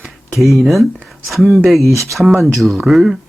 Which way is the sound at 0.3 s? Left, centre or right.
Centre.